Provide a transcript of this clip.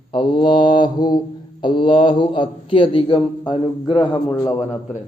അള്ളാഹു അത്യധികം അനുഗ്രഹമുള്ളവനത്രേ.